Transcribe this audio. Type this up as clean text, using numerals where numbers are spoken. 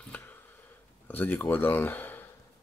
Az egyik oldalon.